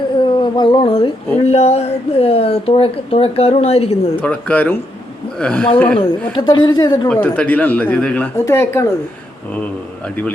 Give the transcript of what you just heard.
വള്ളമാണത്. എല്ലാ തുഴക്കാരുമായിരിക്കുന്നത്. തുഴക്കാരും. വള്ളമാണത്. ഒറ്റത്തടിയിൽ ചെയ്തിട്ടുള്ളത്. ഒറ്റത്തടിയിലാണല്ലോ ചെയ്തേക്കണ. അത് തേക്കാണത്. ഓ, അടിപൊളി.